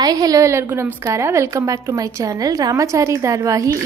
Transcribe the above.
Hi, hello, ಎಲ್ಲರಿಗೂ ನಮಸ್ಕಾರ. Welcome back to my channel. Ramachari ಧಾರಾವಾಹಿ.